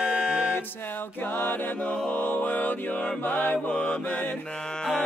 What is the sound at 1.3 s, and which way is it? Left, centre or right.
Mantra, left.